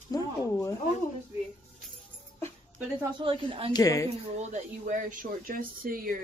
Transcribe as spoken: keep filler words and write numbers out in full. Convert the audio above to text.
No. Oh, it's supposed to be. But it's also like an unspoken rule that you wear a short dress to your.